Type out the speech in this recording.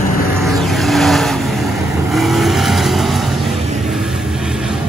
(no speech)